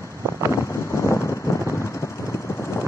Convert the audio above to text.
(no speech)